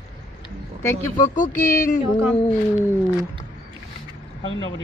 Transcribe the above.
Thank you for cooking. You're welcome. Ooh. How nobody